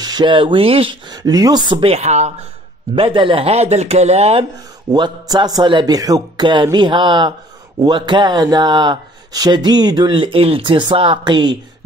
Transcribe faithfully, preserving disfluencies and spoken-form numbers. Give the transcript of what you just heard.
الشاويش ليصبح بدل هذا الكلام واتصل بحكامها، وكان شديد الالتصاق.